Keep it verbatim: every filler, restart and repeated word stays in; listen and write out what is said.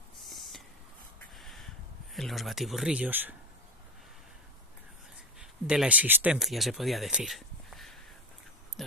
En los batiburrillos de la existencia, se podía decir.